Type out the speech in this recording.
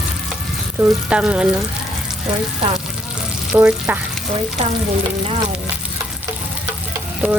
Tortang ano? Torta. Torta. Tortang bulinaw.